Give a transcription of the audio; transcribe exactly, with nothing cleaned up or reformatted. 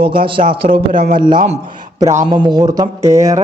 യോഗശാസ്ത്രപരമെല്ലാം ബ്രാഹ്മമുഹൂർത്തം ഏറെ.